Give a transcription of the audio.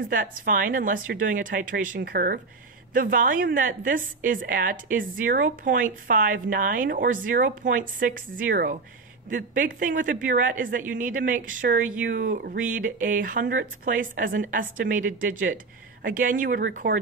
That's fine unless you're doing a titration curve. The volume that this is at is 0.59 or 0.60. The big thing with a burette is that you need to make sure you read a hundredths place as an estimated digit. Again, you would record